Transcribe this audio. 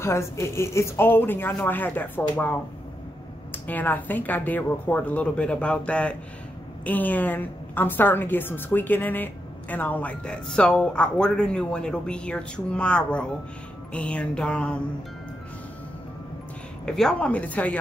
Because it's old, and y'all know I had that for a while. And I think I did record a little bit about that. And I'm starting to get some squeaking in it, and I don't like that. So I ordered a new one. It'll be here tomorrow. And if y'all want me to tell y'all